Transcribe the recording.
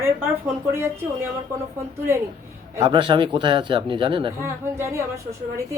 বার phone করে যাচ্ছি, উনি আমার কোনো ফোন তুলেনি। আপনার স্বামী কোথায় আছে আপনি জানেন এখন? হ্যাঁ, এখন জানি আমার শ্বশুরবাড়িতে।